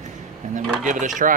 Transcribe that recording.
And then we'll give it a try.